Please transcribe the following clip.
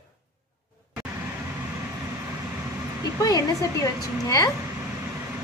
இப்போ எண்ணெய் சட்டி வச்சுங்க.